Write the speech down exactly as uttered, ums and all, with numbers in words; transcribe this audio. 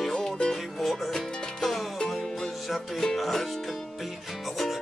Ordinary water. Oh, I was happy as could be. But when I